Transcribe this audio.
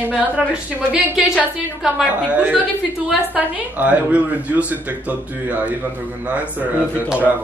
Me ëndrrave, kështu që më vjen keq, asnjëri nuk ka marrë pikë. Kush doli fitues tani? I will reduce it te këto dyja, event organizer Unë edhe fitova.